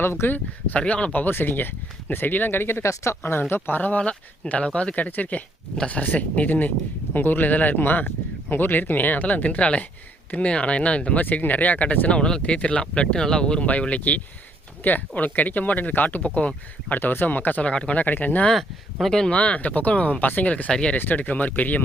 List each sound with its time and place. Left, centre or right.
0.0 s speech: left
0.8 s speech: left
1.2 s speech: left
3.5 s speech: left
5.7 s speech: centre
6.0 s speech: left
12.1 s speech: centre
17.0 s speech: left
17.6 s speech: left
18.0 s speech: left
18.5 s speech: centre
19.3 s speech: left